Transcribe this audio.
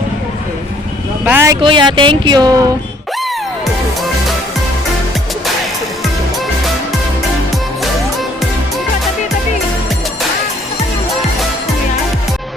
Bye, kuya. Thank you. Tabi, tabi.